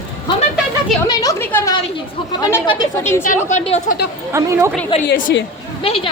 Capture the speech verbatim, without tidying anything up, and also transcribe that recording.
સમજતા જ નથી. અમે નોકરી કરવા આવી છીએ, ખબર નથી પડતી? શૂટિંગ ચાલુ કરી દો છો તો. અમે નોકરી કરીએ છીએ. બેસી જાઓ.